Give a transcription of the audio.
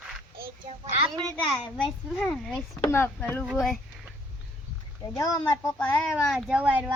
આપણે તો વસમાં વસમાં પડવું હોય તો જો અમારા પપ્પા એવા જવાય.